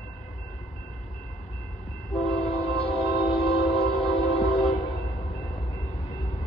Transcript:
(no speech)